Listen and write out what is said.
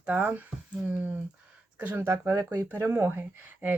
Та, скажімо так, великої перемоги.